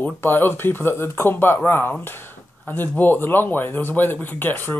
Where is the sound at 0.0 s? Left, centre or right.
Left.